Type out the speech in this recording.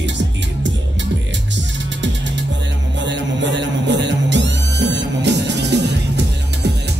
Is in the mix.